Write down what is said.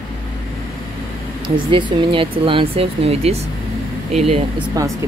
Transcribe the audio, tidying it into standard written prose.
Здесь у меня тиландсия usneoides или испанский.